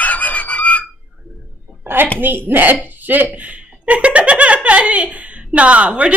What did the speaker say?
I ain't eating that shit. Nah, we're